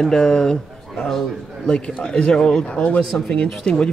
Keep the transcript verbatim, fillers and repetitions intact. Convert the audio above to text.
And uh, uh, like, is there always something interesting? What do you